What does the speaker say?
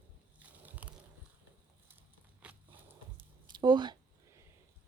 โอ้ย